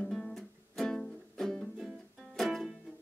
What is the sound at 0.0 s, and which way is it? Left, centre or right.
Music, centre.